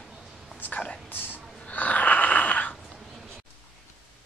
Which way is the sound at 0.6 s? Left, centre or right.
Left.